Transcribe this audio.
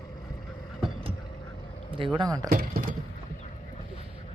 ഇത് ഇവിടെ കണ്ട.